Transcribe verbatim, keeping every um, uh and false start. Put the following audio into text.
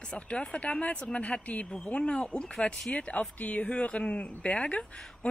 Es auch Dörfer damals und man hat die Bewohner umquartiert auf die höheren Berge.